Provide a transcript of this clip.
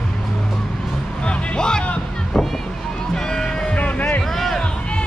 What? Go, Nate.